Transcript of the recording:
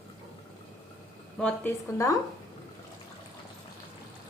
మూత తీసుకుందాం.